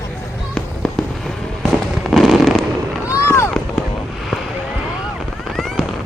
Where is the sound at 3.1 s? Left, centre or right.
Left.